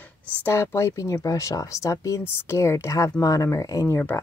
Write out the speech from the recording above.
Stop wiping your brush off. Stop being scared to have monomer in your brush.